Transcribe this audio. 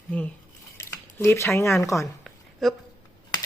นี่ รีบใช้งานก่อนอึ๊บ